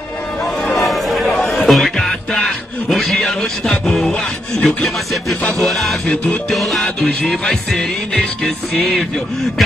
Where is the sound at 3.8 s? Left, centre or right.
Centre.